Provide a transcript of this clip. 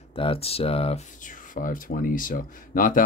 That's 520, so not that